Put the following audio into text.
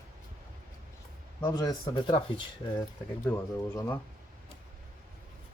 Dobrze jest sobie trafić, tak jak była założona.